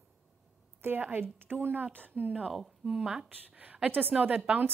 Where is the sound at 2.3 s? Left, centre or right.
Centre.